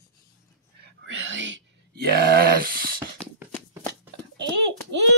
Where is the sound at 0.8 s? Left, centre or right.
Right.